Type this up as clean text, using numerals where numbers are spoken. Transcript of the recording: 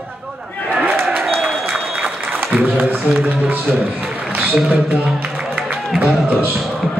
I proszę Państwa, 1-3. Szepeta Bartosz.